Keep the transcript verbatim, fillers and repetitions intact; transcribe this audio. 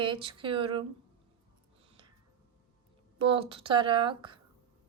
Çıkıyorum. Bol tutarak.